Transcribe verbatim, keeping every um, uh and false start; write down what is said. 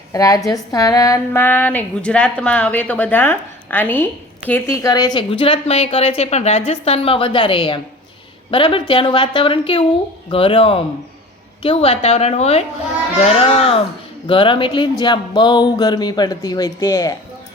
રાજસ્થાનમાં અને ગુજરાતમાં હવે તો બધા આની ખેતી કરે છે. ગુજરાતમાં એ કરે છે, પણ રાજસ્થાનમાં વધારે એમ, બરાબર? ત્યાંનું વાતાવરણ કેવું? ગરમ. કેવું વાતાવરણ હોય? ગરમ. ગરમ એટલે જ્યાં બહુ ગરમી પડતી હોય તે.